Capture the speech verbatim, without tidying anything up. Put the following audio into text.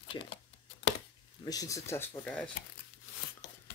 Okay. Mission successful, guys.